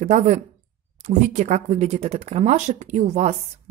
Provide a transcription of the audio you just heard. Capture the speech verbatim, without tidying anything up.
Тогда вы увидите, как выглядит этот кармашек, и у вас.